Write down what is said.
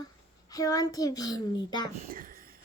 혜원TV입니다.